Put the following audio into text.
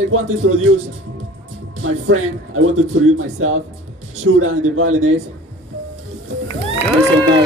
I want to introduce my friend. I want to introduce myself, Shura and the violinist.